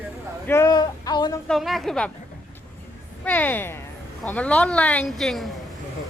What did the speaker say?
คือเอาตรงๆนะคือแบบ แม่ ของมันร้อนแรงจริง